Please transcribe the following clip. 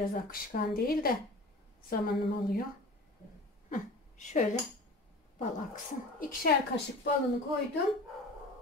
Biraz akışkan değil de zamanım alıyor. Şöyle bal aksın. İkişer kaşık balını koydum.